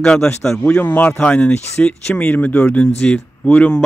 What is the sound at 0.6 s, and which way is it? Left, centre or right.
Speech, left.